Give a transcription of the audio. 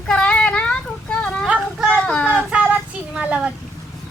కుక్కరాయనా కుక్క. కుక్క కుక్క చాలా వచ్చింది మళ్ళా వాకి.